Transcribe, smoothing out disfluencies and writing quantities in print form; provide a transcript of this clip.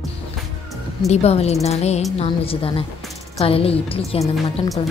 தீபாவளினாலே non veg தானே. காலையில் இட்லிக்கு அந்த மட்டன் குழம்பு.